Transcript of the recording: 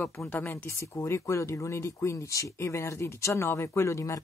Appuntamenti sicuri, quello di lunedì 15 e venerdì 19, quello di mercoledì.